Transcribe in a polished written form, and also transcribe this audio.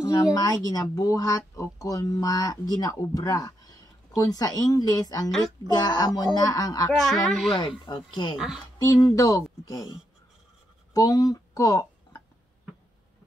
Nga may ginabuhat o kon ginaobra. Kung sa English, ang litga amo na ang action word. Okay. Tindog. Okay. Pungko.